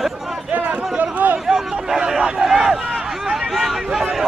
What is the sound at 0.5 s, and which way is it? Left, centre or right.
Chatter, right.